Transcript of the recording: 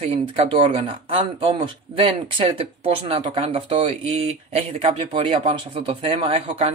Γεννητικά του όργανα. Αν όμως δεν ξέρετε πώς να το κάνετε αυτό ή έχετε κάποια απορία πάνω σε αυτό το θέμα, έχω κάνει